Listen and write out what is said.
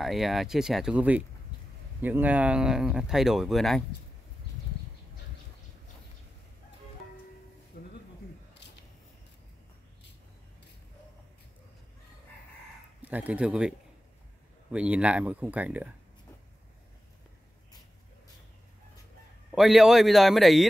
Lại chia sẻ cho quý vị những thay đổi vườn anh. Đây, kính thưa quý vị, quý vị nhìn lại một khung cảnh nữa. Ôi anh Liệu ơi, bây giờ em mới để ý.